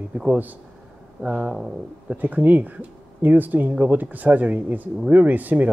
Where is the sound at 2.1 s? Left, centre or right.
Right.